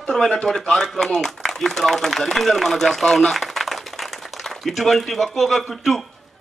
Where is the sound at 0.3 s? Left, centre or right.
Centre.